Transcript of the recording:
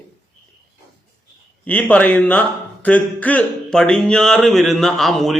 ഈ പറയുന്ന തെക്ക് പടിഞ്ഞാറ് വരുന്ന ആ മൂല.